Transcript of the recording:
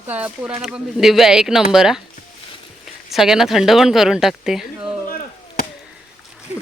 पोरांना पण. दिव्या एक नंबर हा, सगळ्यांना थंड पण करून टाकते.